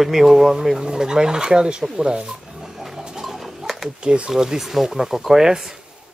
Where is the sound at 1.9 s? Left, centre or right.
Right.